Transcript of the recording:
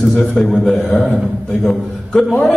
As if they were there, and they go, "Good morning."